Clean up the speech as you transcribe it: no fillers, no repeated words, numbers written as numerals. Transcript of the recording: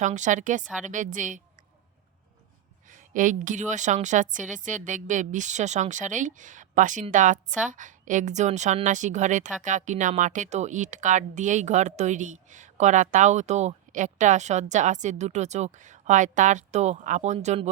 সংসারকে ছাড়বে যে এই গৃহ সংসার ছেড়েছে, দেখবে বিশ্ব সংসারেই বাসিন্দা। আচ্ছা, একজন সন্ন্যাসী ঘরে থাকা কিনা মাঠে তো ইট কাঠ দিয়েই ঘর তৈরি করা, তাও তো একটা শয্যা আছে, দুটো চোখ হয়, তার তো আপনজন।